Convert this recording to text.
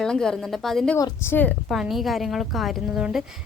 വെള്ളം കയറുന്നുണ്ട്. അപ്പോൾ അതിന്റെ കുറച്ച് പണി കാര്യങ്ങളൊക്കെ ആയിരുന്നതുകൊണ്ട്.